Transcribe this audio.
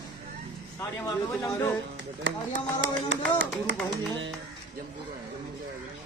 ताड़ियां मारो भाई लंडो, ताड़ियां मारो भाई लंडो। गुरु भाई है।